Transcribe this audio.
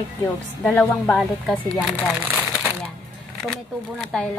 Cubes. Dalawang balot kasi yan guys. Ayan. So may tubo na tayo.